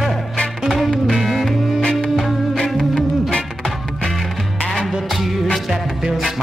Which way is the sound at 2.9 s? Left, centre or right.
Left.